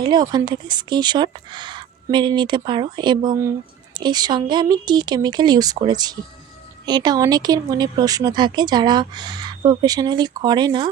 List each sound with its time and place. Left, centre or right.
0.0 s speech: centre